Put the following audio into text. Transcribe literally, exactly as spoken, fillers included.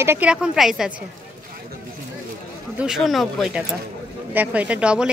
এটা কিরকম প্রাইস আছে? দুশো নব্বই টাকা। দেখো এটা ডবল।